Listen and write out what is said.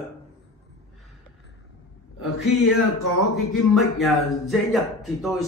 Khi có cái mệnh dễ nhập thì tôi.